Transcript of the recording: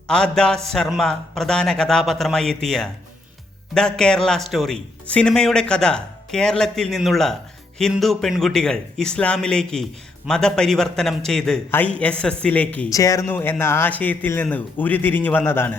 ആദാ ശർമ്മ പ്രധാന കഥാപാത്രമായി എത്തിയ the Kerala story സിനിമയുടെ കഥ കേരളത്തിൽ നിന്നുള്ള ഹിന്ദു പെൺകുട്ടികൾ ഇസ്ലാമിലേക്ക് മതപരിവർത്തനം ചെയ്ത് ISISലേക്ക് ചേർന്നു എന്ന ആശയത്തിൽ നിന്ന് ഉരുത്തിരിഞ്ഞു വന്നതാണ്.